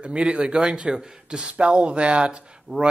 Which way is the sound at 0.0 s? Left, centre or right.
Right.